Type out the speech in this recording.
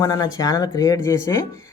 నా channel create చేసి.